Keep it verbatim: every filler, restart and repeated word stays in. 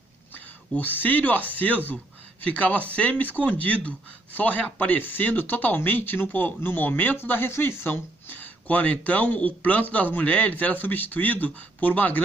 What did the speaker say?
O círio aceso ficava semi-escondido, só reaparecendo totalmente no, no momento da ressurreição, quando então o pranto das mulheres era substituído por uma grande